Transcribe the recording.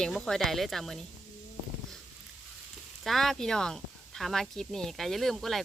งบ่ค่อยได้เลยจ้ามื้อนี้ จ้าพี่น้องถ้ามาคลิปนี้ก็อย่าลืมกดไลค์